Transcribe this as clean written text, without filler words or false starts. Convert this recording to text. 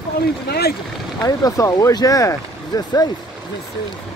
Aí, pessoal, hoje é 16? 16.